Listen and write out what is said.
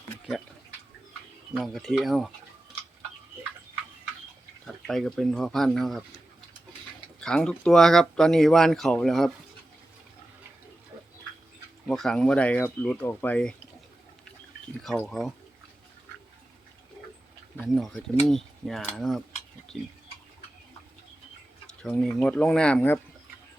แกะ น้องกะทิเอา ถัดไปก็เป็นพ่อพันธุ์นะครับ ขังทุกตัวครับ ตอนนี้ว่านเข่าแล้วครับ ว่าขังว่าใดครับหลุดออกไป กินเข่าเขา นั้นหนอกก็จะมีหญ้านะครับให้กิน ช่วงนี้งดลงน้ำครับ